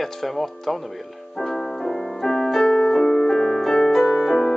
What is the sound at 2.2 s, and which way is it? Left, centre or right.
Keyboard, centre.